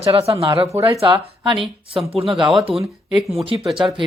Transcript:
प्रचाराचा नारळ फोडायचा आणि संपूर्ण गावातून एक मोठी प्रचार फेरी.